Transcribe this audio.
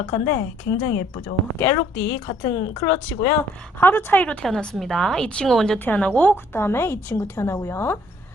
약한데 굉장히 예쁘죠. 깨록디 같은 클러치고요. 하루 차이로 태어났습니다. 이 친구 먼저 태어나고 그 다음에 이 친구 태어나고요.